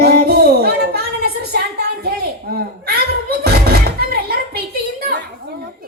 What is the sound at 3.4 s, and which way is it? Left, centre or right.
Music, right.